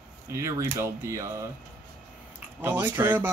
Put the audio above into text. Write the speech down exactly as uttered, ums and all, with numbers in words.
I need to rebuild the uh, double All I care strike. about.